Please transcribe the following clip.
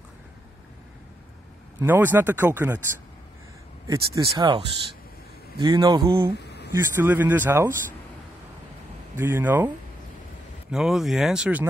No, it's not the coconuts. It's this house. Do you know who used to live in this house? Do you know? No, the answer is not.